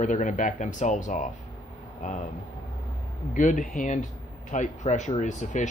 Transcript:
They're going to back themselves off. Good hand tight pressure is sufficient.